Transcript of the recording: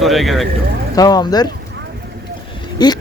Soruya gerek yok. Tamamdır. İlk